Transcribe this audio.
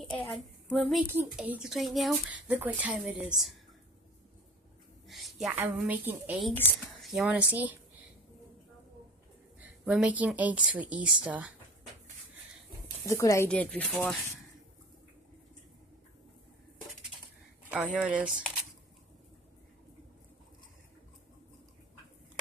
And we're making eggs right now. Look what time it is. Yeah, and we're making eggs. You want to see? We're making eggs for Easter. Look what I did before. Oh, here it is.